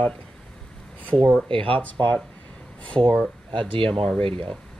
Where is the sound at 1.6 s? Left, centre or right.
Left.